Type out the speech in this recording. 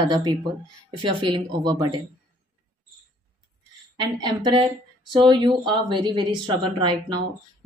Other people if you are feeling overburdened. And Emperor, so you are very, very stubborn right now.